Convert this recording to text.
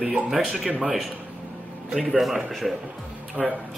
The Mexican mice. Thank you very much. Appreciate it. All right.